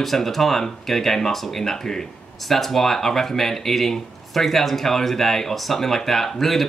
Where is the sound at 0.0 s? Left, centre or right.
Centre.